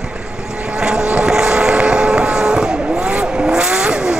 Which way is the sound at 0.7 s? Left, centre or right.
Centre.